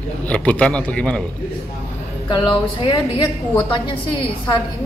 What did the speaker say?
Rebutan atau gimana, Bu? Kalau saya lihat kuotanya sih saat ini.